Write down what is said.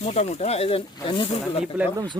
মোটা মোটা, হ্যাঁ, এই যে নিপুলগুলো নিপল একদম।